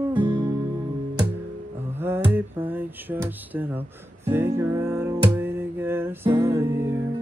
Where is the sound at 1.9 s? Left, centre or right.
Centre.